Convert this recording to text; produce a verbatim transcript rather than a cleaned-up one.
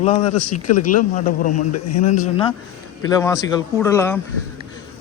பொருளாதார சிக்கலுக்குள்ள மாட்ட போகிறோம்ண்டு. என்னென்னு சொன்னால் விலைவாசிகள் கூடலாம்.